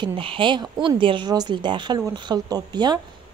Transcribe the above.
نحيه وندير الروز لداخل ونخلطو bien.